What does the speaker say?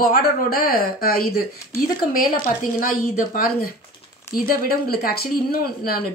பார்டரோட இதுக்கு மேலே பார்த்தீங்கன்னா இதை பாருங்க. இதை விட உங்களுக்கு ஆக்சுவலி இன்னும் நான்.